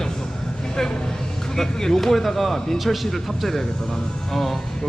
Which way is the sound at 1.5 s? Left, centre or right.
Centre.